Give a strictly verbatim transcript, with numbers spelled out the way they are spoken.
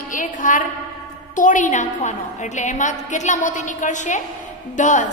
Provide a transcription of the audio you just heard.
એક હાર તોડી નાખવાનો, એટલે એમાં કેટલા મોતી નીકળશે? દસ.